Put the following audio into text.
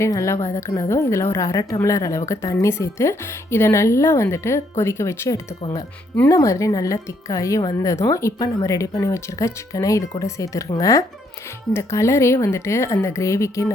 நல்லா வதக்குனதும் இதில் ஒரு அரை டம்ளர் அளவுக்கு தண்ணி சேர்த்து இதை நல்லா வந்துட்டு கொதிக்க வச்சு எடுத்துக்கோங்க. இந்த மாதிரி நல்லா திக்காகி வந்ததும் இப்போ நம்ம ரெடி பண்ணி வச்சுருக்க சிக்கனை இது கூட சேர்த்துருங்க. இந்த கலரே வந்துட்டு அந்த கிரேவிக்கு.